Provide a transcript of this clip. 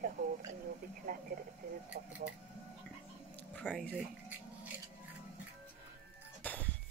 Hold and you'll be connected as soon as possible. Crazy.